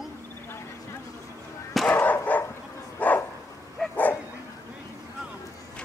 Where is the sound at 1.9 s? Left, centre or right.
Centre.